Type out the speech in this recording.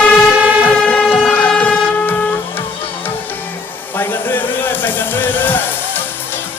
ให้ครบทั้งห้าจุด ไปกันเรื่อยๆ ไปกันเรื่อยๆ